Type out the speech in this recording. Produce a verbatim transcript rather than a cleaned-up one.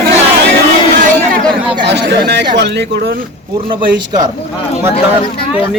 अष्टविनायक कॉलनीकडून पूर्ण बहिष्कार, मतदान कोणी.